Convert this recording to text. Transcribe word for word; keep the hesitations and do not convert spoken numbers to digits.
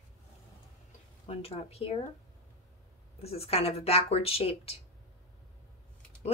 One drop here. This is kind of a backward shaped.